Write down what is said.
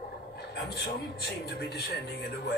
And some seem to be descending in a way.